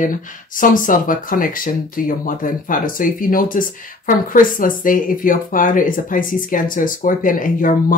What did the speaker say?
Some sort of a connection to your mother and father. So if you notice from Christmas Day, if your father is a Pisces, Cancer, Scorpion, and your mom